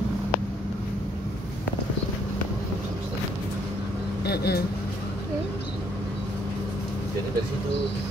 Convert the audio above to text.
Jadi dari situ.